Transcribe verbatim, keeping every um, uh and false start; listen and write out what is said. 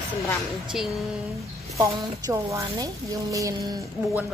សម្រាប់ជញ្ជីងប៉ុងជ័រនេះយើងមានបួន។